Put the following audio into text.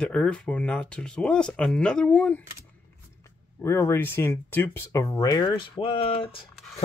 The Earth will not to was another one. We're already seeing dupes of rares. What?